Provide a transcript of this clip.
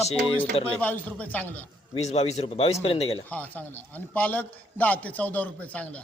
वीस रुपये, उतरले. 22 रुपये चांगल्या. 20-22 रुपये, 22 पर्यंत गेला. हा, चांगल्या. आणि पालक 10 ते 14 रुपये चांगल्या.